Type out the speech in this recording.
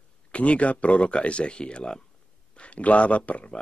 Knjiga proroka Ezehijela, glava prva.